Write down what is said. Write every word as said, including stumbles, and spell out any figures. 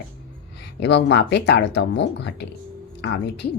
এবং মাপে তারতম্য ঘটে। আমি ঠিক।